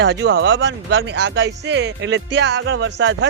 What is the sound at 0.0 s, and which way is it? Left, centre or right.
Speech, right.